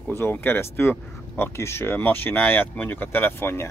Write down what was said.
Keresztül a kis masináját, mondjuk a telefonját.